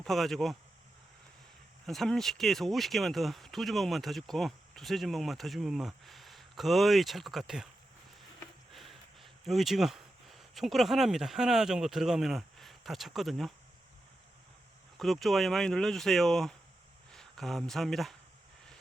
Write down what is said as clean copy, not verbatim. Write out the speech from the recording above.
고파가지고 한 30개에서 50개만 더, 두 주먹만 더 줍고 두세 주먹만 더 주면 거의 찰 것 같아요. 여기 지금 손가락 하나입니다. 하나 정도 들어가면 다 찼거든요. 구독, 좋아요 많이 눌러주세요. 감사합니다.